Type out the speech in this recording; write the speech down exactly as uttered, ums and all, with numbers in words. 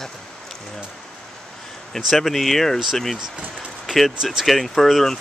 Happen. Yeah. In seventy years, I mean, kids, it's getting further and